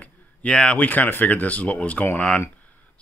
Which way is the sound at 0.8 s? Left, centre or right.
Left.